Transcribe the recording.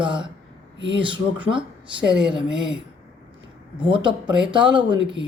ఈ సూక్ష్మ శరీరమే. భూత ప్రేతాల ఉనికి.